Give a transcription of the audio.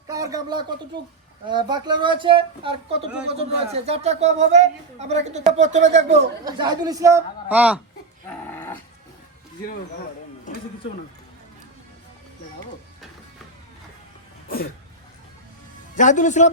কার গামলা কতটুকু বাকলা রয়েছে আর কতটুকু ওজন রয়েছে, যারটা কম হবে আমরা কিন্তু প্রথমে দেখবো জাহিদুল ইসলাম। হ্যাঁ। জাহিদুল ইসলাম।